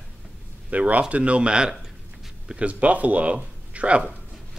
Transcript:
They were often nomadic because buffalo travel.